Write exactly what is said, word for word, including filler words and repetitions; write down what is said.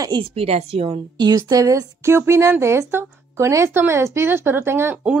Inspiración. ¿Y ustedes qué opinan de esto? Con esto me despido, espero tengan un